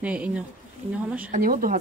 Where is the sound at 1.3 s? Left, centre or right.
Right.